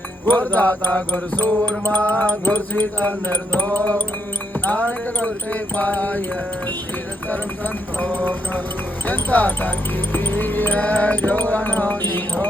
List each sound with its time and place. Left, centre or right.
0.3 s speech: left
7.3 s speech: left